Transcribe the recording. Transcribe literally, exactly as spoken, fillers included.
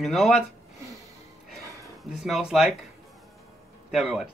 You know what? This smells like? Tell me what.